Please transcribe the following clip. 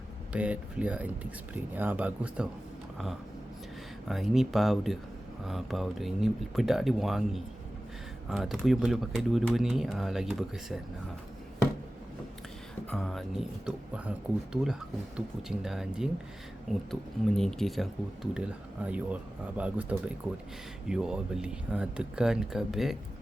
Pet Flea and Tick Spray ni. Bagus tau. Ini powder. Powder ini bedak dia wangi. Ataupun you boleh pakai dua-dua ni, lagi berkesan. Ni untuk kutu lah, kutu kucing dan anjing, untuk menyingkirkan kutu dia lah. You all, bagus tau Petco ni. You all beli. Tekan kat bag.